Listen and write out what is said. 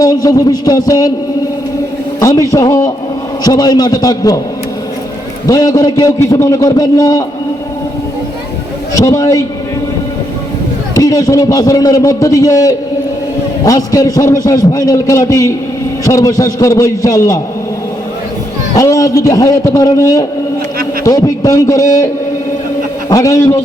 উপবিষ্ট আছেন, আমি সহ সবাই মাঠে থাকব। দয়া করে কেউ কিছু মনে করবেন না। সবাই ক্রীড়া সুলভ আচরণের মধ্য দিয়ে আজকের সর্বশেষ ফাইনাল খেলাটি সর্বশেষ করবো ইনশাআল্লাহ। আল্লাহ যদি হায়াতে পারে না তৌফিক দান করে আগামী বছর।